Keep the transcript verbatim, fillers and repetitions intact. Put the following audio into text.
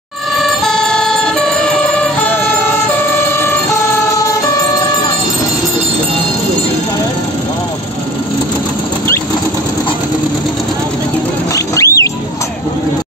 (no speech)